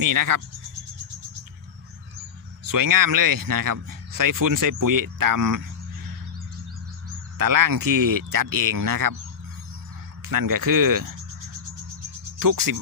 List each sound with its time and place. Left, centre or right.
0.0 s speech: right
2.6 s speech: right
7.3 s speech: right
10.2 s speech: right
12.4 s speech: right